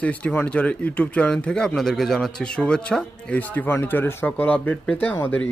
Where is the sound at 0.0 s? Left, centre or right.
Centre.